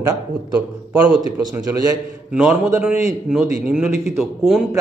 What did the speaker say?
উত্তর। পরবর্তী প্রশ্নে চলে যায়, নর্মদা নদী নিম্নলিখিত কোন